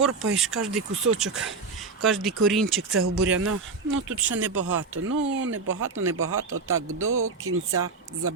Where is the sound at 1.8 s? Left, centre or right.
Centre.